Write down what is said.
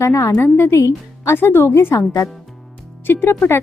आनंद देईल असं दोघे सांगतात. चित्रपटात.